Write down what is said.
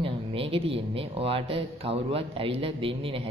මේකේ තියෙන්නේ ඔයාට කවුරුවත් ඇවිල්ලා දෙන්නේ නැහැ.